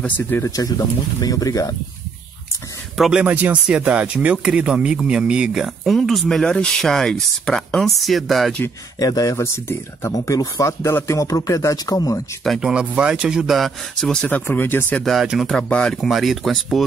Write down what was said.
Cidreira te ajuda muito bem, obrigado. Problema de ansiedade. Meu querido amigo, minha amiga, um dos melhores chás para ansiedade é da erva cidreira, tá bom? Pelo fato dela ter uma propriedade calmante, tá? Então ela vai te ajudar se você tá com problema de ansiedade no trabalho, com o marido, com a esposa.